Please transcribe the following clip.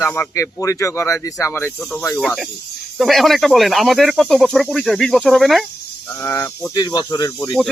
আমাকে পরিচয় করায় দিছে আমার এই ছোট ভাই ওয়াসি। তবে এখন একটা বলেন, আমাদের কত বছরের পরিচয়? 20 বছর হবে না? 25 বছরের পরিচয়।